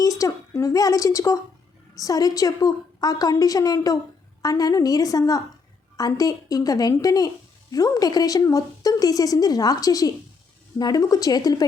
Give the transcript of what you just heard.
ఇష్టం, నువ్వే ఆలోచించుకో. సరే చెప్పు, ఆ కండిషన్ ఏంటో అన్నాను నీరసంగా. అంతే, ఇంక వెంటనే రూమ్ డెకరేషన్ మొత్తం తీసేసింది రాక్షసి. నడుముకు చేతులు.